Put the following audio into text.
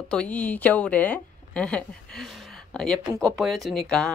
또 이 겨울에 예쁜 꽃 보여주니까.